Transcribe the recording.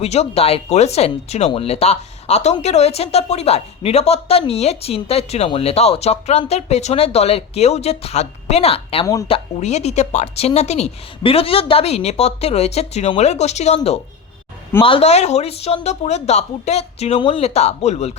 অভিযোগ দায়ের করেছেন তৃণমূল নেতা। আতঙ্কে রয়েছেন তার পরিবার। নিরাপত্তা নিয়ে চিন্তায় তৃণমূল নেতাও। চক্রান্তের পেছনে দলের কেউ যে থাকবে না এমনটা উড়িয়ে দিতে পারছেন না তিনি। বিরোধীদের দাবি, নেপথ্যে রয়েছে তৃণমূলের গোষ্ঠীদ্বন্দ্ব। মালদহের হরিশ্চন্দ্রপুরের দাপুটে তৃণমূল নেতা বুলবুল।